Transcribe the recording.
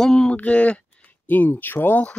عمق این چاه.